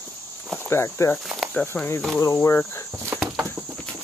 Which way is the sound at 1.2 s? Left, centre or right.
Centre.